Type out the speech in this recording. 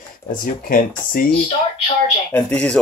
As you can see. Start charging. And this is